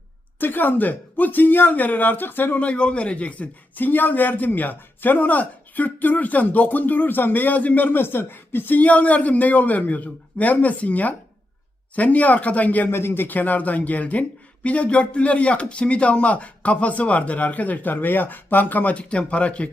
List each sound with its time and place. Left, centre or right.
0.3 s a man's voice: left
2.6 s a man's voice: left
8.8 s a man's voice: left
12.9 s speech: left
13.2 s a man's voice: left